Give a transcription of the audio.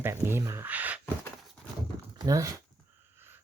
แบบนี้มานะ